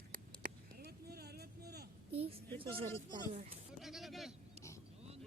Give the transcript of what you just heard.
ಈ ಸ್ವಲ್ಪ ಬರೀತಾರೆ.